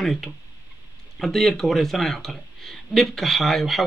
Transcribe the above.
Hadda yarka wareysanayo oo kale dhibka haayo waxaa.